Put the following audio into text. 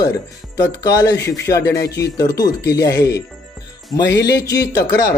तत्काल शिक्षा देण्याची तरतूद केली आहे. महिलेची तक्रार.